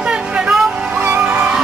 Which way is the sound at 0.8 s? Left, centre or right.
Right.